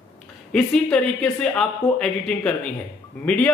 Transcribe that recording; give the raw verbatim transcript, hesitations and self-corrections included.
इसी तरीके से आपको एडिटिंग करनी है। मीडिया।